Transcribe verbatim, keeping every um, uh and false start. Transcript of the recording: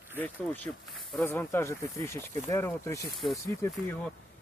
Для того, щоб розвантажити трішечки дерево, трішечки освітлити його.